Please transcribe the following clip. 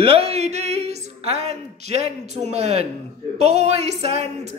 Ladies and gentlemen, boys and